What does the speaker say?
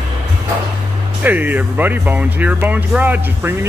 Hey everybody, Bones here, Bones Garage, just bringing